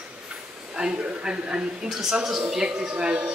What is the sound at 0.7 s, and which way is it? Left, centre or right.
A man's voice, centre.